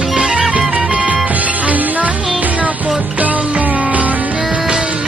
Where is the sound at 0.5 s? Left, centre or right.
Right.